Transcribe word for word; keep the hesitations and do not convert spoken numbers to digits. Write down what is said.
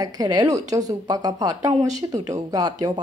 ခဲ့တယ်လို့ ကျော်စုပကဖတာဝန်ရှိသူတဦးကပြောပါ။